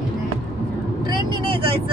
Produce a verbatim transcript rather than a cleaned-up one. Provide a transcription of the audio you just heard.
ट्रेननी नाही जायचं.